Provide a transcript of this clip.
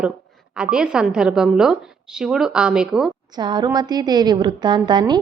అదే సందర్భంలో శివుడు ఆమెకు చారుమతీదేవి వృత్తాంతాన్ని.